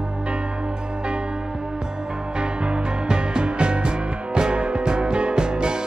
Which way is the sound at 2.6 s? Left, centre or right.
Right.